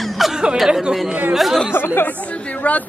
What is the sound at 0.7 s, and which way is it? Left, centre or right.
Speech, right.